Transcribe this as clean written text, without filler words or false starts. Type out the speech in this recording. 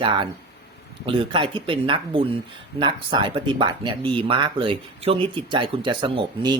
จารย์ หรือใครที่เป็นนักบุญนักสายปฏิบัติเนี่ยดีมากเลย ช่วงนี้จิตใจคุณจะสงบนิ่ง